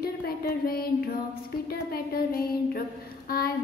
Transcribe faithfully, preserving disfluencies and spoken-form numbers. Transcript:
Pitter patter raindrops, pitter patter raindrop, I.